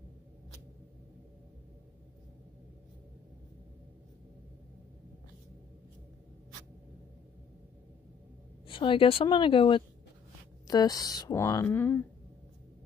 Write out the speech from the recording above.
So I guess I'm gonna go with this one.